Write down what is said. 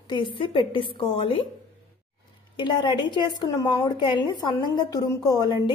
తీసి పెట్టేసుకోవాలి. ఇలా రెడీ చేసుకున్న మామిడికాయల్ని సన్నంగా తురుముకోవాలండి.